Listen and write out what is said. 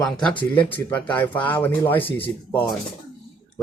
หว่างทักษิณเล็กศิษย์ประกายฟ้าวันนี้140 ปอนด์